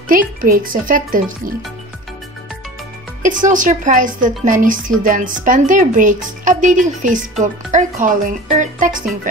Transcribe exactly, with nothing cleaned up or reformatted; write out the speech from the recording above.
Take breaks effectively. It's no surprise that many students spend their breaks updating Facebook or calling or texting friends.